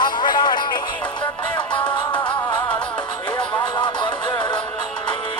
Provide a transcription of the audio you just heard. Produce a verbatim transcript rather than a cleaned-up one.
આપણાની તને માર, એ વાલા બજરંગી.